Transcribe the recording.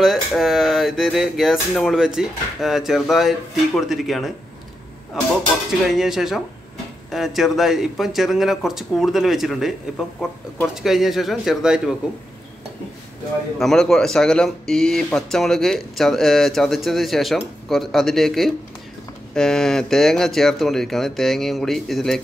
ഇതിൽ ഗ്യാസിന്റെ മുകളിൽ വെച്ച് ചെറുതായി തീ കൊടുത്തിരിക്കുകയാണ്. അപ്പോൾ കുറച്ച് കഴിഞ്ഞതിന് ശേഷം ചെറുതായി, ഇപ്പം ചെറുങ്ങനെ കുറച്ച് കൂടുതൽ വെച്ചിട്ടുണ്ട്. ഇപ്പം കുറച്ച് കഴിഞ്ഞതിന് ശേഷം ചെറുതായിട്ട് വെക്കും. നമ്മൾ ശകലം ഈ പച്ചമുളക് ചതച്ചതിന് ശേഷം അതിലേക്ക് തേങ്ങ ചേർത്ത് കൊണ്ടിരിക്കുകയാണ്. തേങ്ങയും കൂടി ഇതിലേക്ക്.